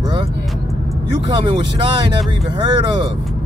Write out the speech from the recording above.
Bruh. Yeah. You coming with shit I ain't never even heard of.